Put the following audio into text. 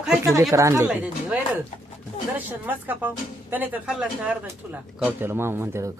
कुठले लेकर आणले ते? दर्शन मस्का पाव त्याने तर खाल्लाच नाही, अर्धाच तुला. कावत्याला मामा म्हणते.